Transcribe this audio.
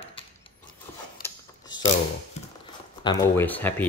So I'm always happy.